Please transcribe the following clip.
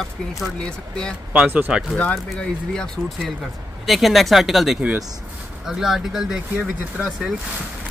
आप स्क्रीनशॉट ले सकते हैं। 560 में। 1000 रुपए का इजीली आप सूट सेल कर सकते हैं। देखिए नेक्स्ट आर्टिकल देखिए व्यूअर्स। अगला आर्टिकल देखिए विचित्रा सिल्क।